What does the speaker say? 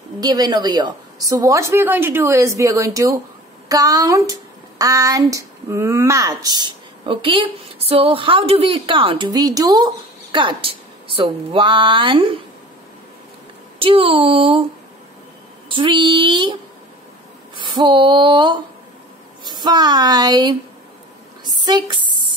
given over here. So what we are going to do is we are going to count and match. Okay, so how do we count? We do cut. So 1, 2, 3, 4, 5, 6,